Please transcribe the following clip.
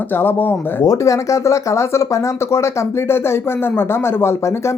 చాలా బాగుంది. బోటు వెనకాతల కళాశాల పని అంతా కూడా కంప్లీట్ అయితే అయిపోయింది అనమాట. మరి వాళ్ళ పని.